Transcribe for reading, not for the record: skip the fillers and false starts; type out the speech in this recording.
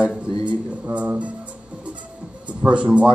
The person